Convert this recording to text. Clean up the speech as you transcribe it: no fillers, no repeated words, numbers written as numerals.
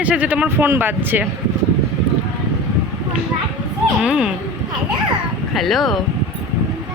এসেছে, তোমার ফোন বাজছে। হুম, হ্যালো।